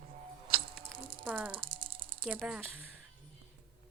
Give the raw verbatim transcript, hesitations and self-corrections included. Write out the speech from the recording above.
Hoppa. Geber.